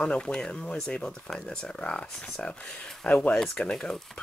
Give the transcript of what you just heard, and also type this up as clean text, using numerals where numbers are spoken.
On a whim, was able to find this at Ross. So I was going to go